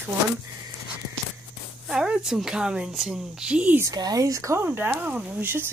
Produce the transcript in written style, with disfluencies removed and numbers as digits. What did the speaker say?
One. I read some comments and geez, guys, calm down. It was just